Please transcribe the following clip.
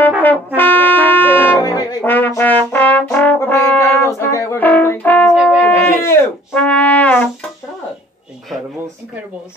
Wait. We're playing Incredibles. Okay, we're gonna play Incredibles. Wait. You! Shut up. Incredibles? Incredibles.